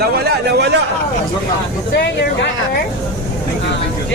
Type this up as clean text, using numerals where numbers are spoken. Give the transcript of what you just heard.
Nawala, nawala. Sir, your water.